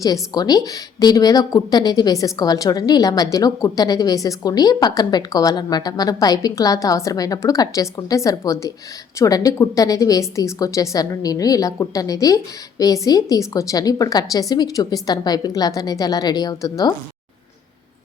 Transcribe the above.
చేసుకొని దీని మీద కుట్టు అనేది వేసేసుకోవాలి. చూడండి, ఇలా మధ్యలో కుట్టు అనేది వేసేసుకుని పక్కన పెట్టుకోవాలన్నమాట. మనం పైపింగ్ క్లాత్ అవసరమైనప్పుడు కట్ చేసుకుంటే సరిపోద్ది. చూడండి, కుట్టు అనేది వేసి తీసుకొచ్చేసాను నేను. ఇలా కుట్టు అనేది వేసి తీసుకొచ్చాను. ఇప్పుడు కట్ చేసి మీకు చూపిస్తాను పైపింగ్ క్లాత్ అనేది ఎలా రెడీ అవుతుందో.